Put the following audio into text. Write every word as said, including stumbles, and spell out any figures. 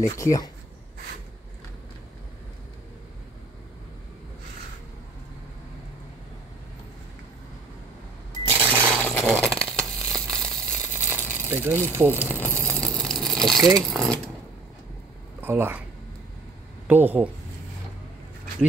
Aqui, ó. Ó. Pegando fogo. Ok? Olha lá. Torrou.